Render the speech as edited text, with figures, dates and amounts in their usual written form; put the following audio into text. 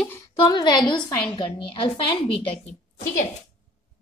तो हमें values find करनी है alpha and beta की, ठीक है।